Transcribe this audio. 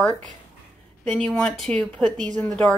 Then you want to put these in the dark.